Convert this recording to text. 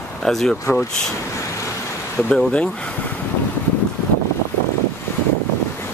As you approach the building.